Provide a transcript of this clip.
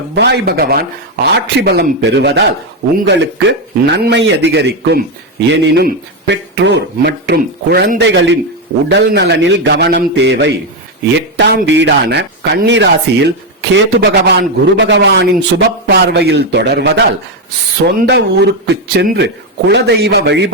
செவ்வாய் பகவான் ஆட்சி பலம் பெறுவதால் உங்களுக்கு நன்மை அதிகரிக்கும். எனினும் பெற்றோர் மற்றும் குழந்தைகளின் உடல் நலனில் கவனம் தேவை. எட்டாம் வீடான கன்னிராசியில் கேது பகவான் குரு பகவானின் சுப பார்வையில் தொடர்வதால் சொந்த ஊருக்கு சென்று குலதெய்வ